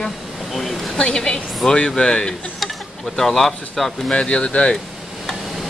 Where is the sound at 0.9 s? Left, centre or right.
Centre.